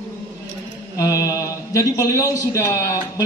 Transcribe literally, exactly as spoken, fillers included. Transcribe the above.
Uh, jadi beliau sudah.